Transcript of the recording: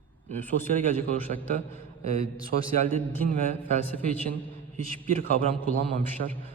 Sosyale gelecek olursak da sosyalde din ve felsefe için hiçbir kavram kullanmamışlar.